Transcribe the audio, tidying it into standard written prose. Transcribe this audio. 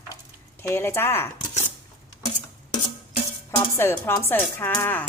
เทเลยจ้า พร้อมเสิร์ฟพร้อมเสิร์ฟค่ะ